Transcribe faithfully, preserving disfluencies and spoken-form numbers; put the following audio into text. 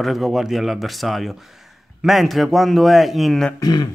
Retroguardia dell'avversario. Mentre quando è in